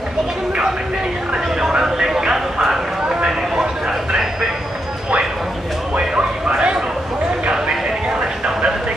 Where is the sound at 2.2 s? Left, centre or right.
Centre.